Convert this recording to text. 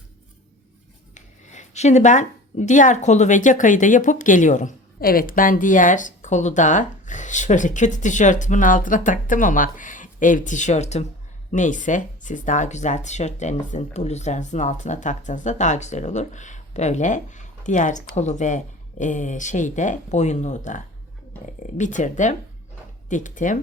Şimdi ben diğer kolu ve yakayı da yapıp geliyorum. Evet, ben diğer kolu da şöyle kötü tişörtümün altına taktım ama ev tişörtüm. Neyse, siz daha güzel tişörtlerinizin, bluzlarınızın altına taktığınızda daha güzel olur. Böyle diğer kolu ve şeyi de, boyunluğu da bitirdim. Diktim.